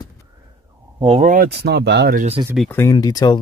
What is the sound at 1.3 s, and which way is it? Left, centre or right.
Speech, right.